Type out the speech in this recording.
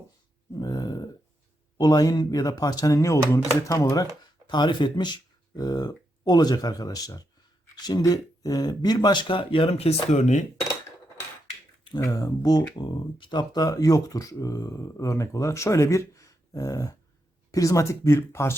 Olayın ya da parçanın ne olduğunu bize tam olarak tarif etmiş olacak arkadaşlar. Şimdi bir başka yarım kesit örneği bu kitapta yoktur örnek olarak. Şöyle bir prizmatik bir parça.